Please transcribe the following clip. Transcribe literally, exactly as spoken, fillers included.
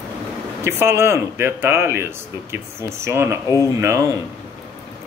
Que falando detalhes do que funciona ou não.